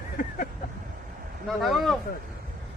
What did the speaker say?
자, 다음.